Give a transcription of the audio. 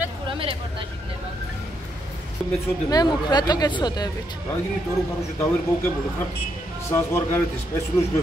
თუ რამე რეპორტაჟი იქნება. მეცოდები. მე მუქ რატო გეცოდებით? რა, იმიტომ რომ კაროჩე დავერბოვკებული ხართ საზღვარგარეთის სპეცსლუჟბები.